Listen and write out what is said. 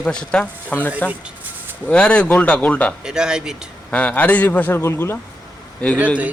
পাশেরটা, সামনেরটা, আরে গোলটা, গোলটা। এটা হাইব্রিড। হ্যাঁ, আর এই যে পাশের গোলগুলো, এগুলো।